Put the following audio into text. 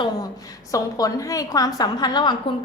ส่งผลให้ความสัมพันธ์ระหว่างคุณ